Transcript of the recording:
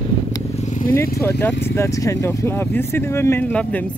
We need to adapt that kind of love. You see the way men love themselves.